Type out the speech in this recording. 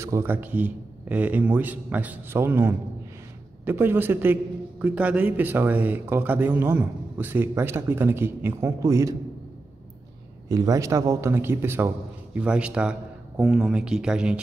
Colocar aqui emojis, mas só o nome. Depois de você ter clicado aí, pessoal, colocado aí o nome, ó, você vai estar clicando aqui em concluído. Ele vai estar voltando aqui, pessoal, e vai estar com o nome aqui que a gente